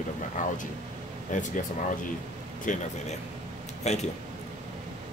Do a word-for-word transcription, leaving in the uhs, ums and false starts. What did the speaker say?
Of my algae. I need to get some algae cleaners in here. Thank you.